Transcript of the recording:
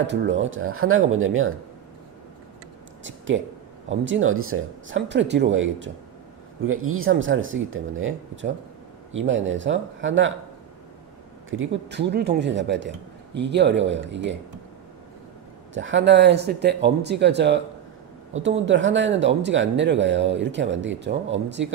둘로. 자, 하나가 뭐냐면 집게. 엄지는 어디 있어요? 3프렛 뒤로 가야겠죠. 우리가 2, 3, 4를 쓰기 때문에. 그쵸? E 마이너에서 하나 그리고 둘을 동시에 잡아야 돼요. 이게 어려워요. 이게. 자, 하나 했을 때 엄지가 어떤 분들 하나 했는데 엄지가 안 내려가요. 이렇게 하면 안 되겠죠. 엄지가.